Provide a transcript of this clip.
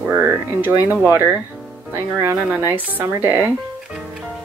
We're enjoying the water, playing around on a nice summer day.